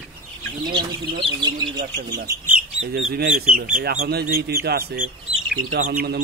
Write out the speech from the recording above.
জমে গেছিল এই যে মুরগির বাচ্চাগুলা, এই যে জমে গেছিল, এই এখন এই যে ইটা আছে, কিন্তু এখন মানে।